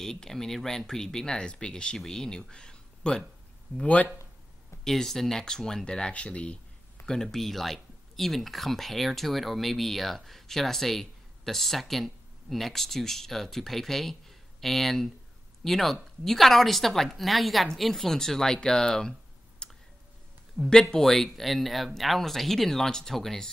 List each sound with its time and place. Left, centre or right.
0.0 s speech: centre
2.5 s a sound: left
3.8 s speech: left
4.8 s speech: centre; by 6.6 s left
7.1 s speech: centre
19.6 s clicking: left
20.6 s speech: centre
21.0 s speech: centre